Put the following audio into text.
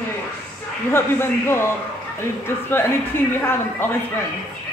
We hope we win gold and we destroy any team we have and always win.